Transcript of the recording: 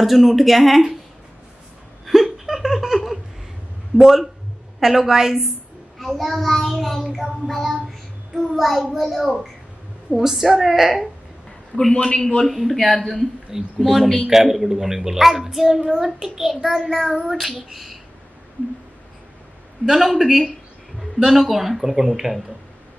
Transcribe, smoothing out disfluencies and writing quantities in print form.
अर्जुन उठ गया है। बोल hello guys. Hello guys, welcome to my vlog. होशियार है। गुड मॉर्निंग बोल। उठ गया अर्जुन। Good morning. क्या बार गुड मॉर्निंग बोला? अर्जुन उठ के, दोनों उठ गए। दोनों उठ गए? दोनों कौन? कौन कौन उठे हैं तो?